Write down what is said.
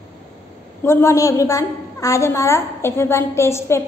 Good morning everyone. आज हमारा FA1 test paper.